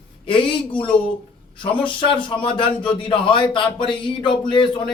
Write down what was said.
এইগুলো সমস্যার সমাধান যদি না হয়, তারপরে EWS।